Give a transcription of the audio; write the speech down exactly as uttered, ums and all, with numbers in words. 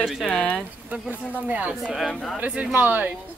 Ještě ne. Tak proč jsem tam já? Protože jsi malej.